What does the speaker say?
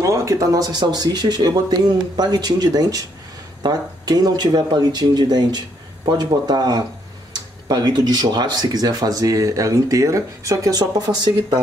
Aqui tá nossas salsichas. Eu botei um palitinho de dente, tá? Quem não tiver palitinho de dente, pode botar palito de churrasco se quiser fazer ela inteira. Isso aqui é só para facilitar.